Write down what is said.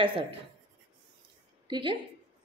65। ठीक है।